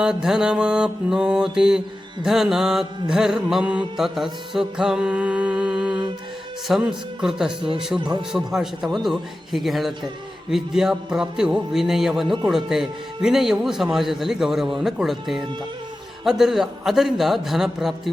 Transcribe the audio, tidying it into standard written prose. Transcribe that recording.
ಧನಮಾಪ್ನೋತಿ ಧನಾತ್ ಧರ್ಮಂ ತತಃ ಸುಖಂ. ಸಂಸ್ಕೃತ ಸುಭಾಷಿತವೊಂದು ಹೀಗೆ ಹೇಳುತ್ತೆ: ವಿದ್ಯಾಪ್ರಾಪ್ತಿಯು ವಿನಯವನ್ನು ಕೊಡುತ್ತೆ, ವಿನಯವು ಸಮಾಜದಲ್ಲಿ ಗೌರವವನ್ನು ಕೊಡುತ್ತೆ ಅಂತ. ಅದರಿಂದ ಧನಪ್ರಾಪ್ತಿಯು.